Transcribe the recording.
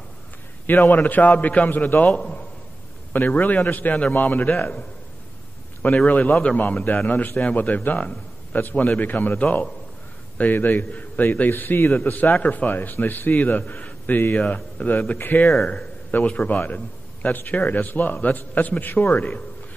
You know, when a child becomes an adult, when they really understand their mom and their dad, when they really love their mom and dad and understand what they've done, that's when they become an adult. They see that the sacrifice and they see the care that was provided. That's charity. That's love. That's maturity.